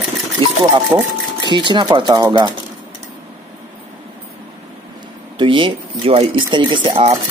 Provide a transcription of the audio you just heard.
इसको आपको खींचना पड़ता होगा। तो ये जो इस तरीके से आप।